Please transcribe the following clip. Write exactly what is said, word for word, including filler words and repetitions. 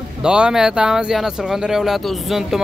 Davom etamiz yana Surxondaryo viloyati Uzun tuman.